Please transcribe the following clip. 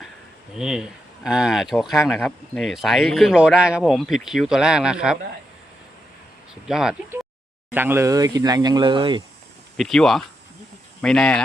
นี่ โชว์ข้างหน่อยครับ นี่ไซส์ครึ่งโลได้ครับผม ผิดคิวตัวแรกนะครับ สุดยอด จังเลยกินแรงยังเลย ผิดคิวเหรอ ไม่แน่นะ